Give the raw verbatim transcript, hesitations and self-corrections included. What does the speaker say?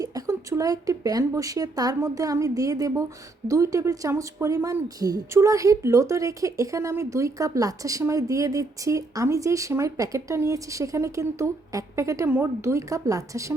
এখন চুলায় একটি প্যান বসিয়ে তার মধ্যে আমি দিয়ে দেব দুই টেবিল চামচ পরিমাণ ঘি। চুলার হিট লোতে রেখে এখানে আমি দুই কাপ লাচ্ছা সেমাই দিয়ে দিচ্ছি। আমি যেই সেমাইয়ের প্যাকেটটা নিয়েছি সেখানে কিন্তু এক প্যাকেটে মোট দুই কাপ লাচ্ছা সেমাই।